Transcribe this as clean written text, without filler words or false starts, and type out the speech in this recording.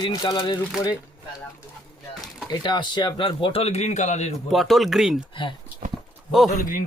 Green কালারের উপরে। এটা আসছে আপনার বটল গ্রিন কালারের উপরে। Bottle green. হ্যাঁ, বটল গ্রিন।